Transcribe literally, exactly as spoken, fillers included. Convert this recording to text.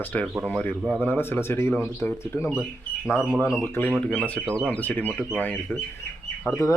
கஷ்டம் ஏற்படுற மாதிரி இருக்கும். அதனால் சில செடிகளை வந்து தவிர்த்துட்டு நம்ம நார்மலாக நம்ம கிளைமேட்டுக்கு என்ன செட் ஆகுதோ அந்த செடி மட்டும் இப்போ வாங்கியிருக்கு. அடுத்ததாக.